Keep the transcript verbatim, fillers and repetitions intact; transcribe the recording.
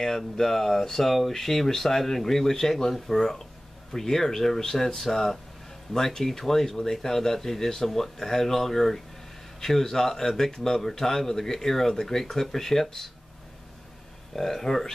And uh, so she resided in Greenwich, England for for years, ever since uh, nineteen twenties, when they found out she did some had longer. She was a victim of her time, of the era of the Great Clipper ships. Uh, her.